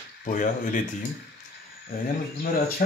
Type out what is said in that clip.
Boya öyle diyeyim. Yalnız bunları açar.